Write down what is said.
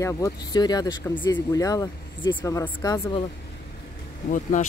Я вот все рядышком здесь гуляла, здесь вам рассказывала. Вот наш.